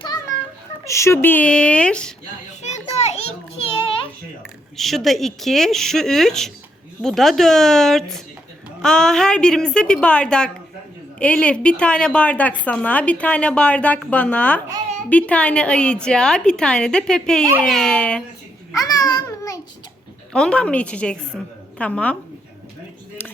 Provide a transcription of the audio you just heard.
Şu bir. Şu da iki. Şu da iki. Şu üç. Bu da dört. Aa, her birimize bir bardak. Elif, bir tane bardak sana, bir tane bardak bana, bir tane ayıca, bir tane de Pepe'ye. Ama ben bunu içeceğim. Ondan mı içeceksin? Tamam.